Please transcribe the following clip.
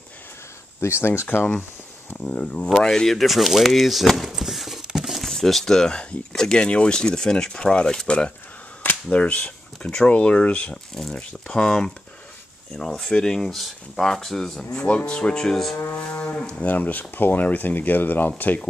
These things come in a variety of different ways, and just again, you always see the finished product, but there's controllers, and there's the pump, and all the fittings, and boxes, and float switches, and then I'm just pulling everything together that I'll take.